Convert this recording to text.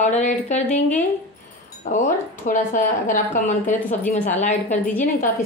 Powder add कर देंगे और थोड़ा सा अगर आपका मन करे तो सब्जी मसाला ऐड कर दीजिए, नहीं तो आप।